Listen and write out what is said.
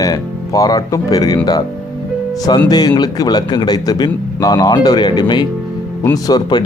பாராட்டும் பெறுகின்றார். சந்தேகங்களுக்கு விளக்கம் கிடைத்த பின், நான் ஆண்டவரை அடிமை, உன் சொற்படி.